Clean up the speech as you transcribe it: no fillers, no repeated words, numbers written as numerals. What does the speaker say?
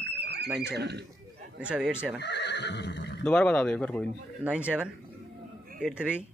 97 नहीं सर, 87। दोबारा बता दो एक बार, कोई नहीं। 9783।